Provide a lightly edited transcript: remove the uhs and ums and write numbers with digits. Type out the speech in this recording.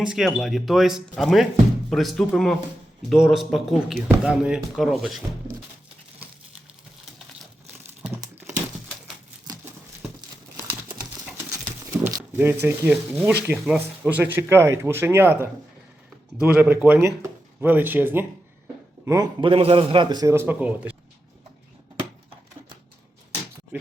Владі Тойс. А ми приступимо до розпаковки даної коробочки. Дивіться, які вушки нас вже чекають, вушенята. Дуже прикольні, величезні. Ну, будемо зараз гратися і розпаковувати.